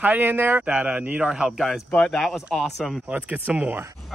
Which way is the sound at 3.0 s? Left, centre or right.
Right.